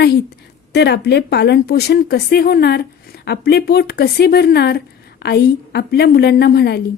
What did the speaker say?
नाहीत तर आपले पालनपोषण कसे होणार? आपले पोट कसे भरणार? आई आपल्या मुलांना म्हणाली.